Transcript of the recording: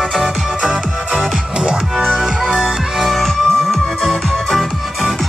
(no speech)